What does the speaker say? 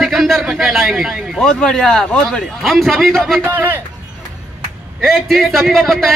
सिकंदर कहलाएंगे। बहुत बढ़िया, बहुत बढ़िया। हम सभी को पता है, एक चीज सबको पता है।